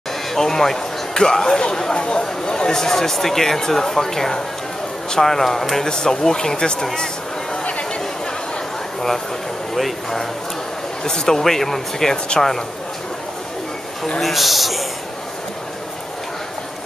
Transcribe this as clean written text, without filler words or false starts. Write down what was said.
Oh my god. This is just to get into the fucking China. I mean, this is a walking distance. Well, I fucking wait, man. This is the waiting room to get into China. Holy shit.